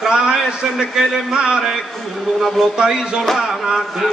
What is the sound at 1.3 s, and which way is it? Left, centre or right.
Speech, right.